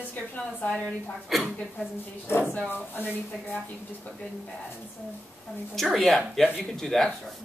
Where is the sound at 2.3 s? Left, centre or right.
Left.